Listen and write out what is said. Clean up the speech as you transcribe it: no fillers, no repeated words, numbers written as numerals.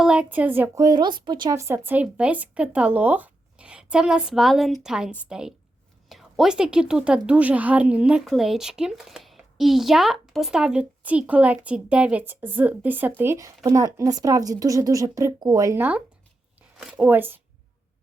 Колекція, з якої розпочався цей весь каталог. Це в нас Valentine's Day. Ось такі тут дуже гарні наклеєчки. І я поставлю цій колекції 9 з 10. Вона насправді дуже-дуже прикольна. Ось.